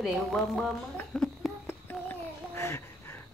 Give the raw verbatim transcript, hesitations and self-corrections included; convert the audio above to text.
Điệu bơm bơm á.